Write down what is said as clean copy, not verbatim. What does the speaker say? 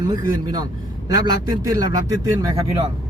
เมื่อคืนพี่น้องรับรับตื้นตื้นรับรับตื้นตื้นไหมครับพี่น้อง